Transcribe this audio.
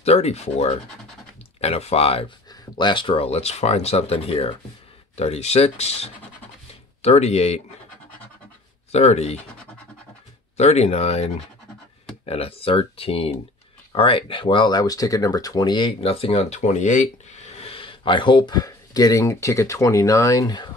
34, and a 5. Last row, let's find something here. 36, 38, 30, 39, and a 13. All right, well, that was ticket number 28. Nothing on 28. I hope getting ticket 29.